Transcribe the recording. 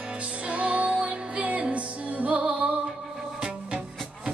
So invincible.